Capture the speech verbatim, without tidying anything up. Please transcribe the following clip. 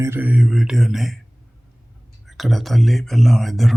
మీరు ఈ వీడియోని ఇక్కడ తల్లి పిల్లం ఇద్దరు.